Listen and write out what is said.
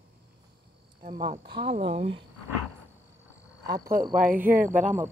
And my column, I put right here, but I'm going to